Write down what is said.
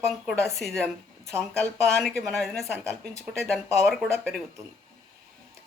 కూడా సంకల్పానికి మనం ఏదైనా సంకల్పించుకుంటే దాని పవర్ కూడా పెరుగుతుంది.